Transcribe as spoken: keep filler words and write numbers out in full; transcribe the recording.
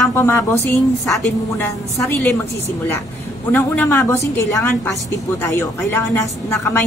Po mga bossing, sa atin muna sarili magsisimula. Unang-una mga bossing, kailangan positive po tayo. Kailangan na, naka